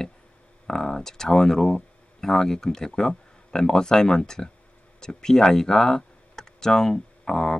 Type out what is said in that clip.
즉 자원으로 향하게끔 되고요. 그다음에 assignment, 즉 PI가 특정